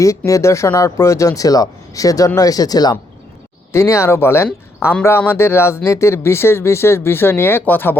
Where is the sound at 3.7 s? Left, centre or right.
Left.